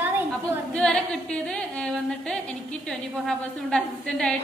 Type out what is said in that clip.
അപ്പൊ ഇതുവരെ കിട്ടിയത് വന്നിട്ട് എനിക്ക് 24 ഹവേഴ്സ് കൊണ്ട് അസിസ്റ്റന്റ് ആയിട്ട്.